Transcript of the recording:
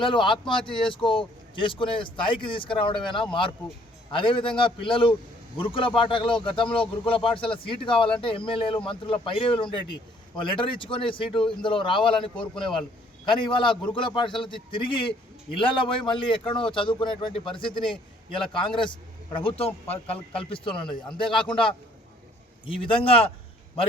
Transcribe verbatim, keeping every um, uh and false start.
పిల్లలు ఆత్మహత్య చేసుకో చేసుకునే స్థాయికి తీసుకురావడమేనా మార్పు? అదేవిధంగా పిల్లలు గురుకుల పాఠశాలలో, గతంలో గురుకుల పాఠశాల సీటు కావాలంటే ఎమ్మెల్యేలు, మంత్రుల పైరవీలు ఉండేటి. ఓ లెటర్ ఇచ్చుకొని సీటు ఇందులో రావాలని కోరుకునేవాళ్ళు. కానీ ఇవాళ గురుకుల పాఠశాల తిరిగి ఇళ్లలో పోయి మళ్ళీ ఎక్కడో చదువుకునేటువంటి పరిస్థితిని ఇలా కాంగ్రెస్ ప్రభుత్వం కల్ కల్పిస్తున్నది. అంతేకాకుండా ఈ విధంగా మరి.